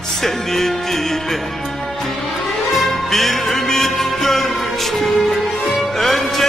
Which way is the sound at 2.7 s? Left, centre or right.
Centre.